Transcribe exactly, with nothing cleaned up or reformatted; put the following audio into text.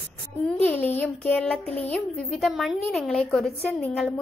ഇന്ത്യയിലെയും കേരളത്തിലെയും വിവിധ മണ്ണിനങ്ങളെക്കുറിച്ച് നിങ്ങൾ.